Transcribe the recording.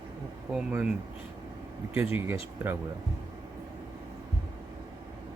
조금은 느껴지기가 쉽더라고요.